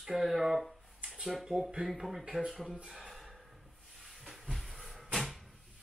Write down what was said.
Skal jeg til at bruge penge på min kassekredit?